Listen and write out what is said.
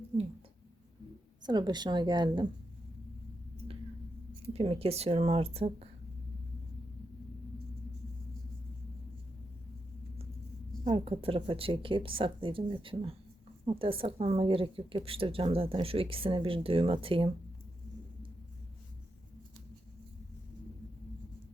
Evet. Sıra başına geldim. İpimi kesiyorum artık. Arka tarafa çekip saklayacağım ipimi. Hatta saklanma gerek yok. Yapıştıracağım zaten. Şu ikisine bir düğüm atayım.